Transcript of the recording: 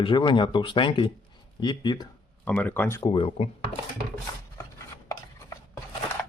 Живлення товстенький і під американську вилку.